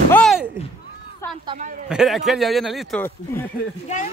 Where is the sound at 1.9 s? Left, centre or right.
Centre.